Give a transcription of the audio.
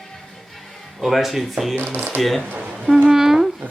Овечі ці носки. Угу.